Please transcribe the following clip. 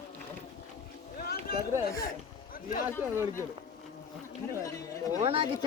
ഓണാക്കി.